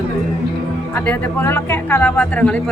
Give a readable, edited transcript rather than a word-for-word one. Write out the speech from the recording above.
അദ്ദേഹത്തെ പോലുള്ള കഥാപാത്രങ്ങൾ ഇപ്പോൾ.